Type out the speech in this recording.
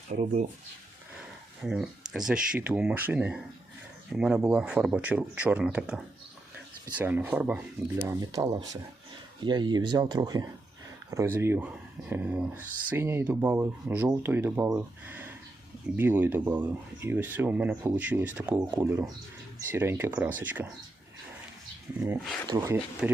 Робив защиту у машини. У мене була фарба чорна така. Спеціальна фарба для металу все. Я її взяв трохи, розвів, синьої додав, жовтої додав, білої додав. І ось це у мене вийшло такого кольору. Сіренька красочка. Ну, трохи.